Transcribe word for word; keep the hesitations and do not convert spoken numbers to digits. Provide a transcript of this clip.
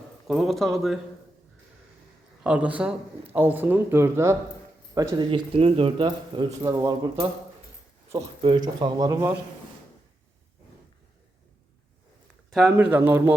Qonaq otağıdır. Hardasa altının dördə, bəlkə də yeddinin dördə ölçülər var burada. Çox böyük otaqları var. Təmir də normal.